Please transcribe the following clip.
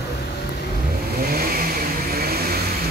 (no speech)